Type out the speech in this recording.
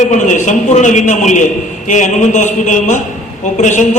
પણ નહીં, સંપૂર્ણ વિનામૂલ્યે એ હનુમંત હોસ્પિટલમાં ઓપરેશન.